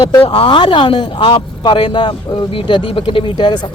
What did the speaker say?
ആരാണ് ആ പറയുന്ന ദീപകിന്റെ വീട്ടുകാരെ?